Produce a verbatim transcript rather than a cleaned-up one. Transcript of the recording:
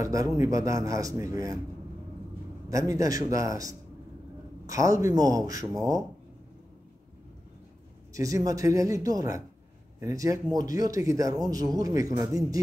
Даруни бадан ҳаст, мегӯянд, дамида шудааст. Қалби мо шумо чизи материалӣ дорад, яъне як моддиёте ки дар он зуҳур мекунад, ин.